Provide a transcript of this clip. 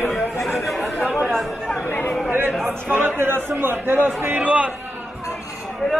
Evet, açık hava terasım var. Teras değil var.